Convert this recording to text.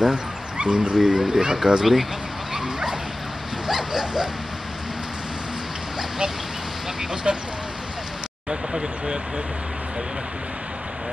INRI de Jacasbri.